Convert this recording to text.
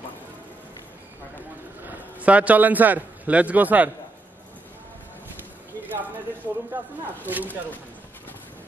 Sir চলেন sir, let's go sir. আপনাদের শোরুমটা আছে না, শোরুমটার ওখানে।